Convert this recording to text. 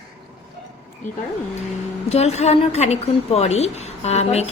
জল খাওয়ানোর খানিকক্ষণ পরই মেয়েকে।